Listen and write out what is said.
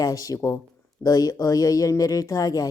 하시고 너희 의의 열매를 더하게.